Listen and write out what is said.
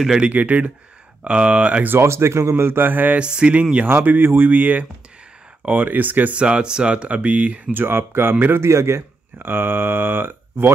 Dedicated exhaust देखने को मिलता है। सीलिंग यहाँ पे भी हुई हुई है और इसके साथ साथ अभी जो आपका मिरर दिया गया।